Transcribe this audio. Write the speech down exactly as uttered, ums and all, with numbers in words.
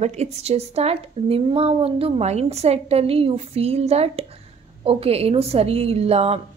But it's just that ನಿಮ್ಮ ಒಂದು mind ಸೆಟ್ಟಲ್ಲಿ you feel that, okay, ಏನೂ ಸರಿ ಇಲ್ಲ.